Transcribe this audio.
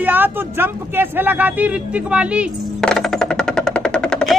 या तो जंप कैसे लगा दी ऋतिक वाली।